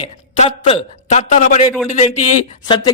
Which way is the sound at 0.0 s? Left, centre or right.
Centre.